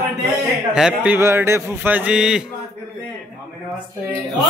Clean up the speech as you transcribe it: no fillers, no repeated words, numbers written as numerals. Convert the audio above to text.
Happy birthday फूफा जी।